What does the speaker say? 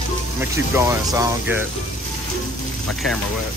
I'm gonna keep going so I don't get my camera wet.